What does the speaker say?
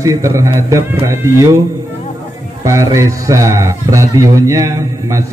Terhadap Radio Paresa. Radionya masih.